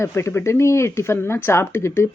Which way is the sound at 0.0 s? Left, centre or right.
Left.